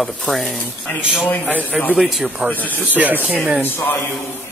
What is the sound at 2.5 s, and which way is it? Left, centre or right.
Speech, left.